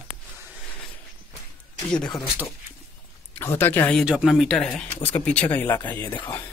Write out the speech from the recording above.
ये देखो दोस्तों, होता क्या है, ये जो अपना मीटर है उसका पीछे का इलाका है, ये देखो।